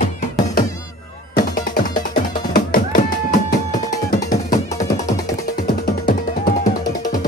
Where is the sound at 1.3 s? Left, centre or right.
Left.